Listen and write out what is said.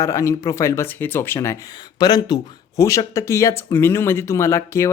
आणि प्रोफाईल, बस हेच ऑप्शन आहे. परंतु होऊ शकतं की याच मेन्यूमध्ये तुम्हाला के.